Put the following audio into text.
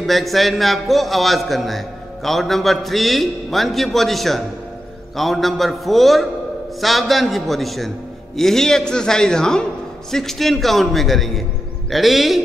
Back side में आपको आवाज करना है। काउंट नंबर 3 1 की position, count number 4 सावधान की पोजीशन। यही एक्सरसाइज हम 16 काउंट में करेंगे। रेडी?